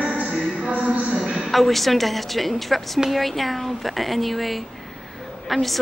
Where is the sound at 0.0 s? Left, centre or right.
Right.